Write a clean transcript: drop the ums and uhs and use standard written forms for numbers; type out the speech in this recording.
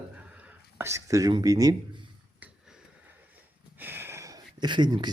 Aşklarım benim. Efendim.